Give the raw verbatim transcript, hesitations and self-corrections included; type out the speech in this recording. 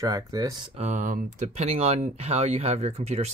Extract this. Um, depending on how you have your computer